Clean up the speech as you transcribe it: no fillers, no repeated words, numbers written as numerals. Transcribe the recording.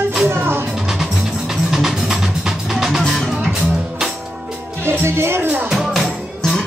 Per vederla.